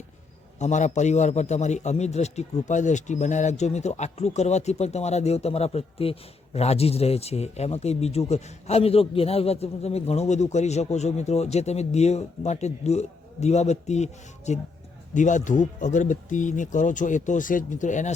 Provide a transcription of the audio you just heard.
અમારા પરિવાર પર તમારી અમી દ્રષ્ટિ, કૃપા દ્રષ્ટિ બનાવી રાખજો. મિત્રો, આટલું કરવાથી પણ તમારા દેવ તમારા પ્રત્યે રાજી જ રહે છે. એમાં કંઈ બીજું કંઈ, હા મિત્રો, એના તમે ઘણું બધું કરી શકો છો. મિત્રો, જે તમે દેવ માટે દીવાબત્તી, જે દીવા, ધૂપ, અગરબત્તીને કરો છો એ તો છે જ મિત્રો. એના.